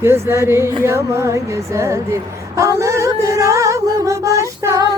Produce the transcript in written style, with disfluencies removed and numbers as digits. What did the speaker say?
Gözlərin yaman gözəldir, alıbdır ağlımı başdan.